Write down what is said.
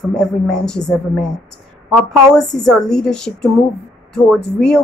From every man she's ever met. Our policies are leadership to move towards real.